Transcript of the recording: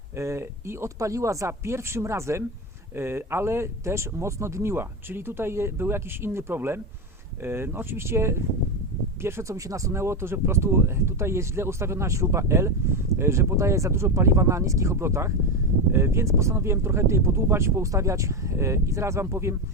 I odpaliła za pierwszym razem, ale też mocno dymiła, czyli tutaj był jakiś inny problem. No oczywiście pierwsze, co mi się nasunęło, to że po prostu tutaj jest źle ustawiona śruba L, że podaje za dużo paliwa na niskich obrotach, więc postanowiłem trochę tutaj podłubać, poustawiać i zaraz Wam powiem.